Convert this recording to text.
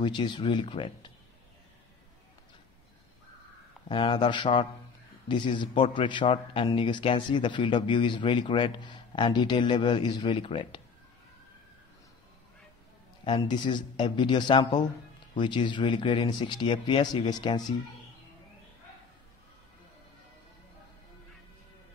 Which is really great. Another shot, this is a portrait shot, and you guys can see the field of view is really great and detail level is really great. And this is a video sample which is really great in 60 FPS, you guys can see.